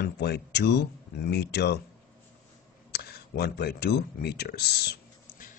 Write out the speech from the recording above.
1.2 meter, 1.2 meters.